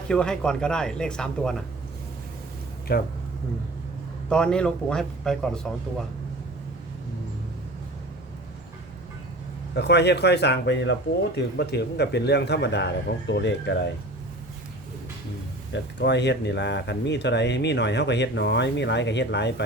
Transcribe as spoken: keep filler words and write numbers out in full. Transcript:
คิวให้ก่อนก็ได้เลขสามตัวน่ะ ครับ อืมตอนนี้หลวงปู่ให้ไปก่อนสองตัว อืมก็ค่อยเฮ็ดค่อยสร้างไปนี่ล่ะปู่ถือบ่ถือมันก็เป็นเรื่องธรรมดาแหละของตัวเลขก็ได้อืมก็ค่อยเฮ็ดนี่ล่ะคันมีเท่าใดมีน้อยเฮาก็เฮ็ดน้อย มีหลายก็เฮ็ดหลายไป